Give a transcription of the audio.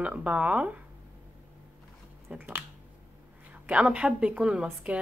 نقبعها يطلع. Okay، أنا بحب يكون الماسكارا.